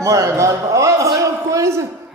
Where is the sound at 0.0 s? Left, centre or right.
Right.